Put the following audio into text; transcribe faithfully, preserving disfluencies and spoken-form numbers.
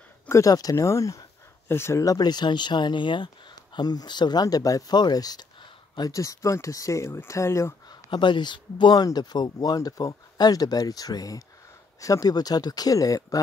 Good afternoon. There's a lovely sunshine here. I'm surrounded by forest. I just want to see, tell you about this wonderful, wonderful elderberry tree. Some people try to kill it, but